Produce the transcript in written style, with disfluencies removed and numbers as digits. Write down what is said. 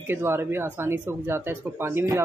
के द्वारा भी आसानी से उग जाता है। इसको पानी भी आप।